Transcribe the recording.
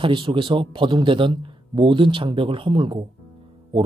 울타리 속에서 버둥대던 모든 장벽을 허물고.